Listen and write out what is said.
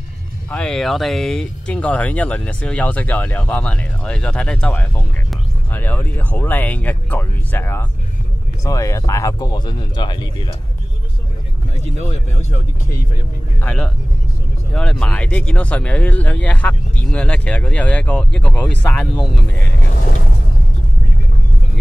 係，我哋經過頭先一輪嘅少少休息之後，我哋又翻返嚟啦。我哋再睇睇周圍嘅風景啦。係有啲好靚嘅巨石啊，所謂嘅大峽谷，我相信都係呢啲啦。你見到入邊好似有啲 cave 喺入邊嘅。係啦，如果你埋啲見到上面有啲黑點嘅咧，其實嗰啲有一個一個個好似山窿咁嘅嘢嚟嘅。